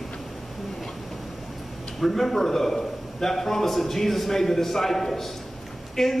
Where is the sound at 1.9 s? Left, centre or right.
Centre.